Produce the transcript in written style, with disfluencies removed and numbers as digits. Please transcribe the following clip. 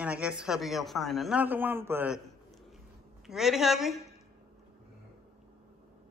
And I guess hubby gonna find another one, but you ready, hubby?